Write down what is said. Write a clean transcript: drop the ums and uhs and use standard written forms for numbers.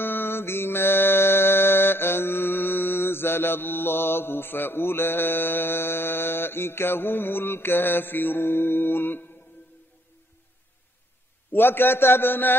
بما أنزل الله فأولئك هم الكافرون. وكتبنا.